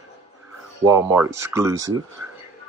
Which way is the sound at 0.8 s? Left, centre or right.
Centre.